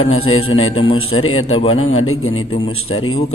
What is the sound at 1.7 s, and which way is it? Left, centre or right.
Speech, left.